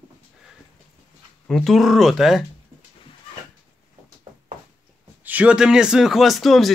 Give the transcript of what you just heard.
Вот урод, а! Чё ты мне своим хвостом здесь?